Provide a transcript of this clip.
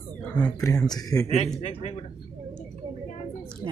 हाँ, प्रियांश फेंक।